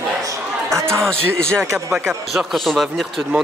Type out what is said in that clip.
Attends, j'ai un cap backup. Genre quand on va venir te demander.